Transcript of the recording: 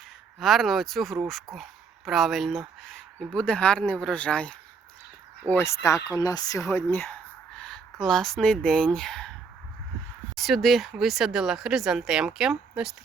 Гарно оцю грушку. Правильно. І буде гарний врожай. Ось так у нас сьогодні класний день. Сюди висадила хризантемки. Ось.